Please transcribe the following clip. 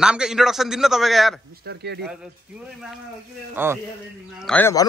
नामको इन्ट्रोडक्सन दिनु न तपाईँको यार। Mister KD. होइन, भन्नु।